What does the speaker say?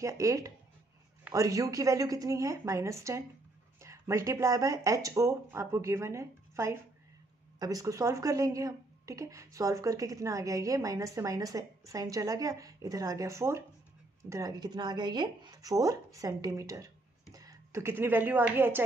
गया 8, और u की वैल्यू कितनी है -10, multiply by HO आपको गिवन है 5। अब इसको सॉल्व कर लेंगे हम, ठीक है। सॉल्व करके कितना आ गया ये, माइनस से माइनस साइन चला गया, इधर आ गया 4, इधर आ गया कितना आ गया ये 4 सेंटीमीटर। तो कितनी वैल्यू आ गई HI?